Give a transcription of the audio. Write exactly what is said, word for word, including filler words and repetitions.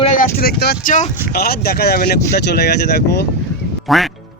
উড়ে যাচ্ছে, দেখতে পাচ্ছ? আর দেখা যাবে না, কোথায় চলে গেছে দেখো।